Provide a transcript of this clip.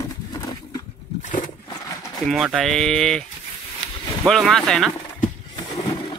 ते मोठा आहे, बळ मासा आहे ना.